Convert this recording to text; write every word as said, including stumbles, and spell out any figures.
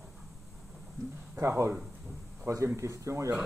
Carole, troisième question et après.